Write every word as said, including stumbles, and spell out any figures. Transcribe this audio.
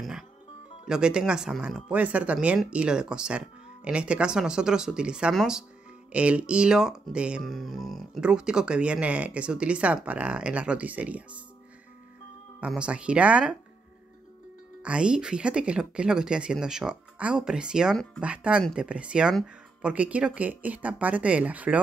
Lo que tengas a mano. Puede ser también hilo de coser. En este caso nosotros utilizamos el hilo de mmm, rústico que viene, que se utiliza para, en las roticerías. Vamos a girar. Ahí, fíjate qué es lo, qué es lo que estoy haciendo yo. Hago presión, bastante presión, porque quiero que esta parte de la flor